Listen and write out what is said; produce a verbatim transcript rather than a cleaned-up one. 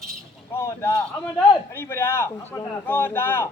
கோவம் வருதா? ஆமாண்டா. அடிக்க போறியா? கோவம் வருதா?